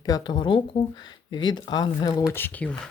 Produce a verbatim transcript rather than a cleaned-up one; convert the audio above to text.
П'ятого року від ангелочків.